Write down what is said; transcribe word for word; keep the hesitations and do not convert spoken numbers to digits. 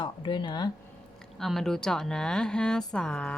าะด้วยนะ เอามาดูเจาะนะ ห้า สาม